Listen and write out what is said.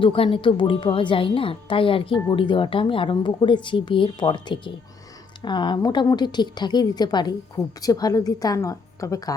দোকানে তো বড়ি পাওয়া যায় না, তাই আর কি বড়ি দেওয়াটা আমি আরম্ভ করেছি বিয়ের পর থেকে। মোটামুটি ঠিকঠাকই দিতে পারি, খুব যে ভালো দিই তা নয়, তবে।